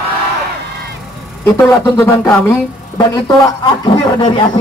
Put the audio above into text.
Itulah tuntutan kami dan itulah akhir dari aksi.